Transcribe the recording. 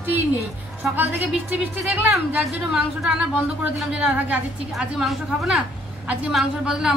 নেই। সকাল থেকে বৃষ্টি বৃষ্টি দেখলাম, যার জন্য মাংসটা আনা বন্ধ করে দিলাম যে না আজকে মাংস খাবো না, আজকে মাংসের বদলে।